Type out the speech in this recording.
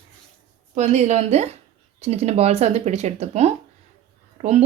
இப்போ வந்து இதில் வந்து சின்ன சின்ன பால்ஸாக வந்து பிடிச்சு எடுத்துப்போம். ரொம்ப.